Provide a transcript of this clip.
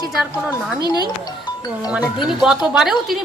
যার কোনো নামই নেই, মানে তিনি গতবারেও তিনি।